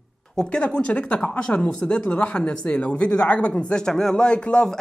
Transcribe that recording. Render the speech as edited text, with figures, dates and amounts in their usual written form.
وبكده أكون شاركتك 10 مفسدات للراحة النفسية. لو الفيديو ده عجبك ما تنساش تعمل لنا like، love.